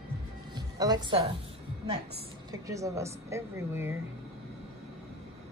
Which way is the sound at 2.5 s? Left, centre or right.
Centre.